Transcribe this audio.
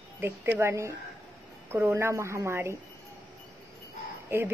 देखते बानी कोरोना महामारी।